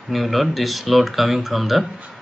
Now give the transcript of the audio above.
New load, this load coming from the